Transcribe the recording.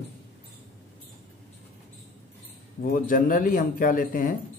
वो जनरली हम क्या लेते हैं?